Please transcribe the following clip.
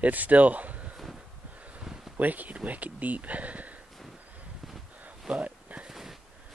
It's still wicked, wicked deep. But